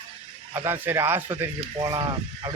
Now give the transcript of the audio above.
அதான் சரி ஆஸ்பத்திரிக்கு போகலாம்.